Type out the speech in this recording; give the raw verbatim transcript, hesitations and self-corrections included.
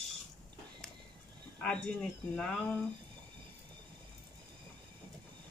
Adding it now.